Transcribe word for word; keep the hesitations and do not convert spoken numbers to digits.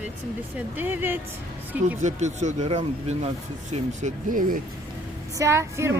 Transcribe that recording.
сімдесят дев'ять. Скільки? Тут за п'ятсот грам дванадцять сімдесят дев'ять. Ця фірма.